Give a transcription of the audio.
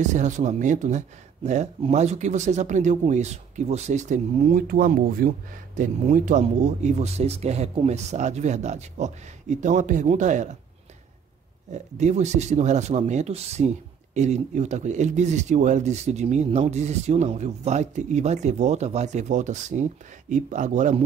Esse relacionamento, né? Mas o que vocês aprendeu com isso? Que vocês têm muito amor, viu? Tem muito amor e vocês querem recomeçar de verdade. Ó, então a pergunta era, devo insistir no relacionamento? Sim. Ele desistiu ou ela desistiu de mim? Não desistiu não, viu? Vai ter, e vai ter volta sim. E agora